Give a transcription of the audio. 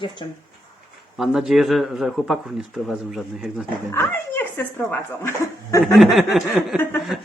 Dziewczyn. Mam nadzieję, że chłopaków nie sprowadzą żadnych, jak nas nie będzie. A niech se sprowadzą.